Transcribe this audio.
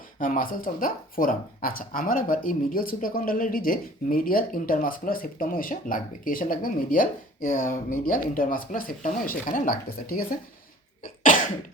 Muscles of the forearm. আচ্ছা, আমার আবার এই মিডিয়াল সুপ্রাকন্ডাইলার রিজে মিডিয়াল ইন্টারমাসকুলার সেপ্টামও এসে লাগবে। কি এসে লাগবে? মিডিয়াল ইন্টারমাসকুলার সেপ্টামও এসে এখানে লাগতেছে, ঠিক আছে?